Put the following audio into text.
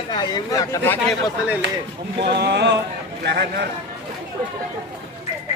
ఏమి అక్కడ దాకా వస్తలే. అమ్మా ప్లానర్.